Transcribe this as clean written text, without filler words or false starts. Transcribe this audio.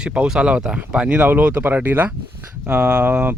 पाऊस आला होता, पाणी लावलं होतं पराठीला.